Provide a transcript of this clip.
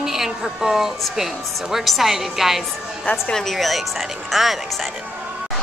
And purple spoons. So we're excited, guys. That's going to be really exciting. I'm excited.